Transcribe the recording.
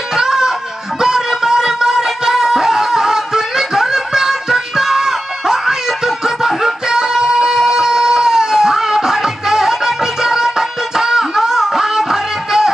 गोरी मर मर के। दो दिन घर पे डटा, आई दुख भर के। हाँ भर के डट जा, डट जा। हाँ भर के।